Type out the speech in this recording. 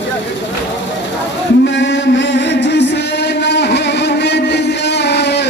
मैंने जिसे न होने दिया।